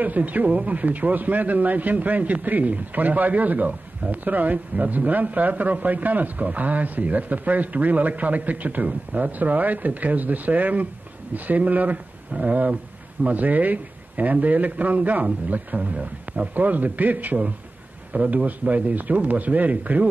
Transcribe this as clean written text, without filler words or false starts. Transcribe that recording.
The tube, which was made in 1923. 25 years ago. That's right. That's the grandfather of iconoscope. I see. That's the first real electronic picture tube. That's right. It has the same similar mosaic and the electron gun. Electron gun. Of course, the picture produced by this tube was very crude.